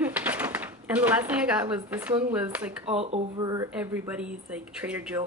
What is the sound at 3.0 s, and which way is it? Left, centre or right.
Speech, centre.